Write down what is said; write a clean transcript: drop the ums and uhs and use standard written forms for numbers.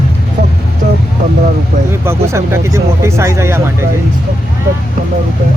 फक्त 15 रुपये. तुम्ही बघू शकता किती मोठी size आहे या मांड्याची. फक्त 15 रुपये.